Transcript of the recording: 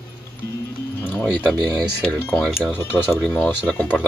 ¿no? Y también es el con el que nosotros abrimos la compuerta.